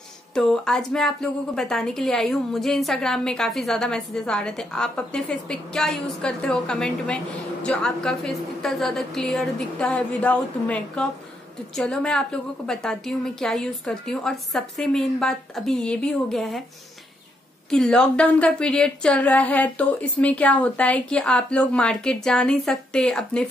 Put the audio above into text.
तो आज मैं आप लोगों को बताने के लिए आई हूँ, मुझे इंस्टाग्राम में काफ़ी ज़्यादा मैसेजेस आ रहे थे, आप अपने फेस पे क्या यूज़ करते हो कमेंट में, जो आपका फेस इतना ज़्यादा क्लियर दिखता है विदाउट मेकअप। तो चलो मैं आप लोगों को बताती हूँ मैं क्या यूज़ करती हूँ। और सबसे मेन बात अभी ये भी हो गया है कि लॉकडाउन का पीरियड चल रहा है, तो इसमें क्या होता है कि आप लोग मार्केट जा नहीं सकते, अपने